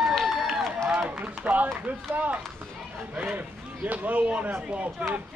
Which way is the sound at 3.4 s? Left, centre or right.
Right.